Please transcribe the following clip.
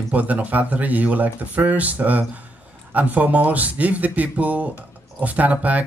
Important of Athari, he would like to first and foremost give the people of Tanapag